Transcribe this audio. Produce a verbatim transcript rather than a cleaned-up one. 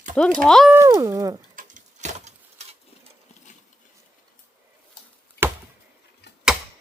Tuần thó.